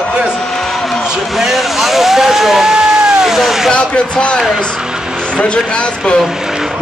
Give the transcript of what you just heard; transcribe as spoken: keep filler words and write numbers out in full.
This Japan Auto Federal. He's on Falken Tires. Fredric Aasbo.